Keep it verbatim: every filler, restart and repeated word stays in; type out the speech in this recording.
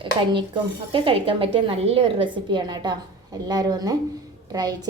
കഞ്ഞിക്കും ഒക്കെ കഴിക്കാൻ പറ്റിയ നല്ലൊരു റെസിപ്പിയാണ് കേട്ടോ. എല്ലാവരും ഒന്ന് ട്രൈ.